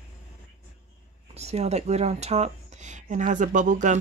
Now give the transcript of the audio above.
See all that glitter on top? And it has a bubble gum.